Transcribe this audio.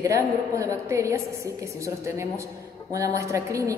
Gran grupo de bacterias, así que si nosotros tenemos una muestra clínica